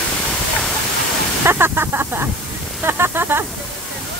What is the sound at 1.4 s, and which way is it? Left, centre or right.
Speech, right.